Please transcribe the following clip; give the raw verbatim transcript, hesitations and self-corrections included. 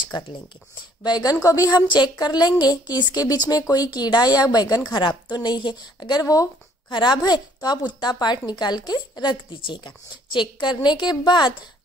कर लेंगे। बैगन को भी हम चेक कर लेंगे कि इसके बीच में कोई कीड़ा या बैगन खराब तो नहीं है। अगर वो खराब है तो आप उतना पार्ट निकाल के रख दीजिएगा। चेक करने के बाद।